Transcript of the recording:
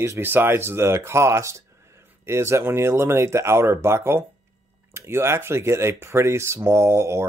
Besides the cost, is that when you eliminate the outer buckle, you actually get a pretty small or